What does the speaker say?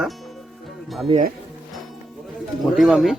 मामी आहे, मोठी मामी.